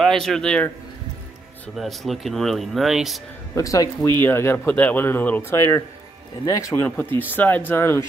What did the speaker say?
Riser there. So that's looking really nice. Looks like we got to put that one in a little tighter. And next we're going to put these sides on. We